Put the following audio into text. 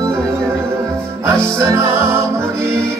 Až se nám rudí.